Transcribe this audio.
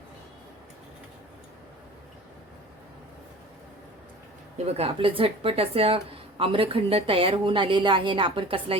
हे बघा, आपलं झटपट असं आम्रखंड तयार होऊन आलेलं आहे आणि आपण कसला.